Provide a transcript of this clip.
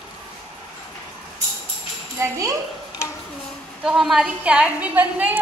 Ready? तो हमारी cat भी बन गई।